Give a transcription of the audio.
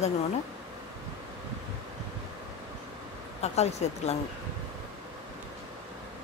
வதங்கினோடனே தக்காளி சேர்த்துக்கலாங்க.